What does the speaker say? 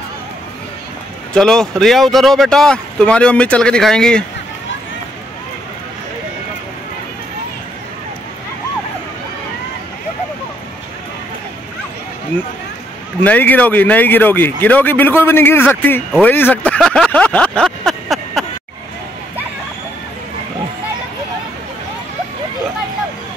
चलो रिया उतरो बेटा, तुम्हारी मम्मी चल के दिखाएंगी। नहीं गिरोगी, नहीं गिरोगी, गिरोगी बिल्कुल भी नहीं गिर सकती, हो ही नहीं सकता।